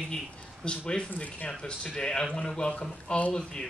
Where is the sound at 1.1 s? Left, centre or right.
Left.